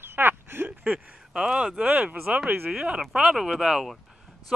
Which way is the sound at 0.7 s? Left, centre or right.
Right.